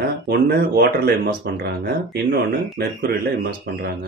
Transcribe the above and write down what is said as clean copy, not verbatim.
ஒன்னு வாட்டர்ல இம்மர்ஸ் பண்றாங்க, இன்னொன்னு மெர்க்குரியில இம்மர்ஸ் பண்றாங்க.